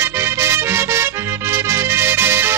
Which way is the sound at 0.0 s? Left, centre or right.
Right.